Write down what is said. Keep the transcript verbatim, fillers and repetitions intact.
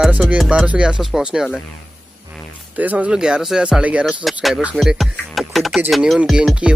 बारह सौ के बारह सौ के आसपास पहुंचने वाला है। तो ये समझ लो ग्यारह सौ या साढ़े ग्यारह सौ सब्सक्राइबर्स मेरे खुद के जेन्युइन गेन किए।